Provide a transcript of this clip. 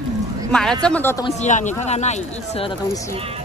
买了这么多东西了，你看看那一车的东西。